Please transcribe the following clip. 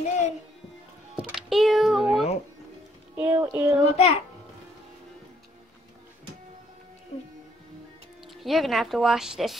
Ew. Ew, ew. What about that? You're going to have to wash this.